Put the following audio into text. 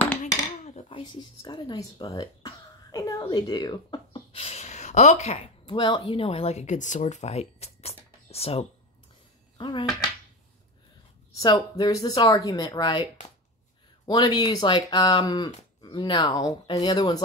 Oh my God, a Pisces has got a nice butt. I know they do. Okay. Well, you know I like a good sword fight. So, all right. So there's this argument, right? One of you is like, no. And the other one's